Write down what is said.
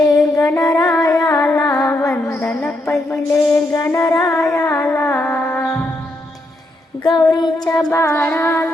गणरायाला, वंदन पहिले गणरायाला. गौरीच्या बाळाला.